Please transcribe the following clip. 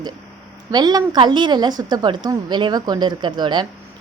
வெல்லம் கல்லீரலை சுத்தப்படுத்தும் விளைவை கொண்டு இருக்கிறதோட.